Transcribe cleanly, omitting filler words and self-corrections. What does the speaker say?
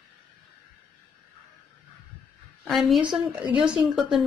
I'm using cotton